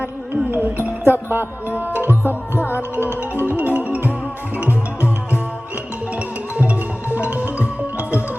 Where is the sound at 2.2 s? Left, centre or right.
Left.